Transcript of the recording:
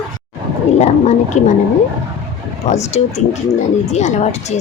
ఇలా మనకి మనమే పాజిటివ్ థింకింగ్ అనేది అలవాటు.